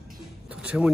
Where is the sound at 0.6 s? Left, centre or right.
Centre.